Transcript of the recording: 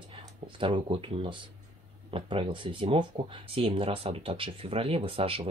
Второй год у нас отправился в зимовку. Сеем на рассаду также в феврале, высаживаем.